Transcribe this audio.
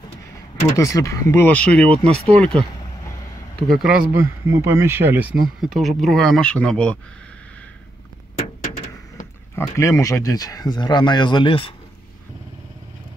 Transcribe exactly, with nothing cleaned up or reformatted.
Вот если бы было шире вот настолько, то как раз бы мы помещались. Но это уже другая машина была. А клемму уже одеть. Рано я залез.